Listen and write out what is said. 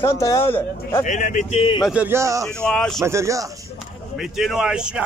انت يالا. هنا 200. ما ترجعش. 210. ما ترجعش. 220.